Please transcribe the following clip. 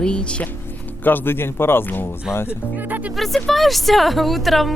Каждый день по-разному, вы знаете. Когда ты просыпаешься утром.